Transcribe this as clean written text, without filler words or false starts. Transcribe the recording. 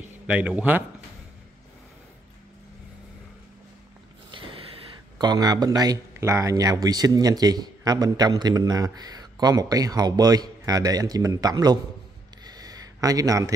Đầy đủ hết. Còn bên đây là nhà vệ sinh nha anh chị. Ở bên trong thì mình có một cái hồ bơi để anh chị mình tắm luôn. Dưới nền thì.